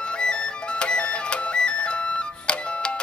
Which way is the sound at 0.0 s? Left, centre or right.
Left.